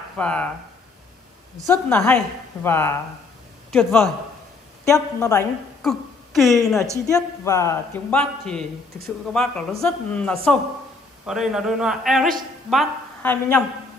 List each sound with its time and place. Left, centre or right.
0.2 s a man's voice: centre
1.7 s a woman's voice: centre
5.8 s a sound: centre
6.6 s a man's voice: centre